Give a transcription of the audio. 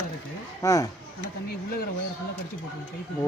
இருக்கு. ஆனால் தண்ணி உள்ள இருக்கிற ஒயர் ஃபுல்லாக கடிச்சு போட்டுருக்கு பைப்பு.